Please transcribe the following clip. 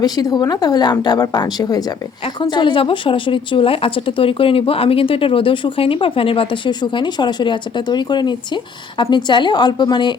বেশি ধোবো না, তাহলে আমটা আবার পানসে হয়ে যাবে। এখন চলে যাব সরাসরি চুলায়, আচারটা তৈরি করে নিব। আমি কিন্তু এটা রোদেও শুকাইনি বা ফ্যানের বাতাসেও শুকাইনি, সরাসরি আচারটা তৈরি করে নিচ্ছি। আপনি চাইলে অল্প মানে